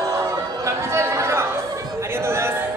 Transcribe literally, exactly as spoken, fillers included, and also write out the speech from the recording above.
ありがとうございます。